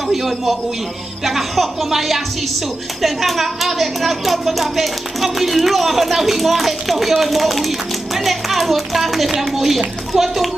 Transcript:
Tohi ʻo e moʻui. Pea ka hoko mai ʻa Sīsū, te ne hanga ʻo ʻave kinautolu kotoa pē ʻoku ʻiloa honau hingoa he tohi ʻo e moʻui. Pea ne ʻalu ʻo tane pea mo ia. Kuo tuʻu.